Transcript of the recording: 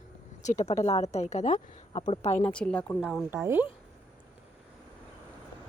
చిటపటలాడతాయి కదా, అప్పుడు పైన చిల్లకుండా ఉంటాయి.